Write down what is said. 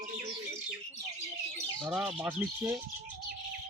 তারা মাঠ নিচ্ছে।